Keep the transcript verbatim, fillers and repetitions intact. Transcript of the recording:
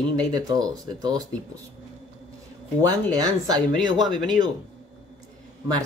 Hay de todos, de todos tipos. Juan Leanza, bienvenido Juan, bienvenido.